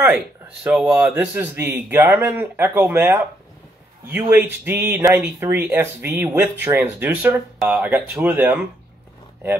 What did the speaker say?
Alright, so this is the Garmin ECHOMAP UHD 93 SV with transducer. I got two of them at